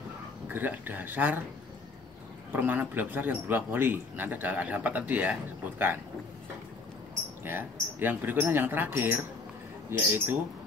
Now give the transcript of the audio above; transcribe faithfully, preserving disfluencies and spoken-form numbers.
Gerak dasar permainan bola besar yang berupa voli. Nanti ada, ada empat tadi ya, sebutkan. Ya, yang berikutnya yang terakhir yaitu.